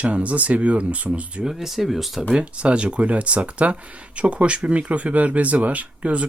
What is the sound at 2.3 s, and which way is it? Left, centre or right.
Speech, right.